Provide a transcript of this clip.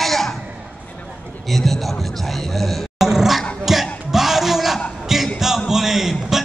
Kita tak percaya. Rakyat barulah kita boleh.